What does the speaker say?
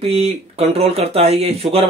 Control करता है ये, शुगर।